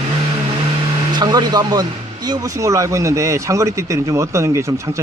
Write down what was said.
장거리도 한번 뛰어보신 걸로 알고 있는데 장거리 뛸 때는 좀 어떤 게 좀 장점?